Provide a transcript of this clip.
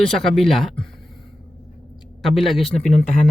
Sa kabila guys na pinuntahan.